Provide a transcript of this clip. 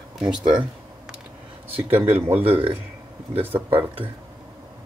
Cómo está. Sí cambia el molde de esta parte.